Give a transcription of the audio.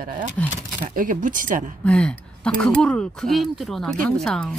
알아요? 네. 자, 여기 묻히잖아. 네. 나 그게 힘들어, 난 그게 항상.